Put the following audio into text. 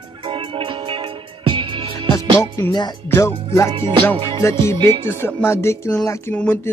I smoking that dope like it's on. Let these bitches suck my dick and like you know with.